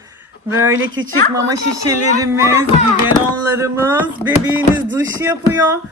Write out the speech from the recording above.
Böyle küçük mama şişelerimiz, biberonlarımız, bebeğimiz duş yapıyor.